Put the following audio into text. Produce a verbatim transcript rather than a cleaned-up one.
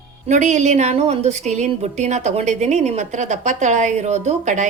ನೋಡಿ, ಇಲ್ಲಿ ನಾನು ಒಂದು ಸ್ಟೀಲಿನ ಬುಟ್ಟಿನ ತಗೊಂಡಿದ್ದೀನಿ. ನಿಮ್ಮ ಹತ್ರ ದಪ್ಪ ತಳ ಇರೋದು ಕಡಾಯಿ.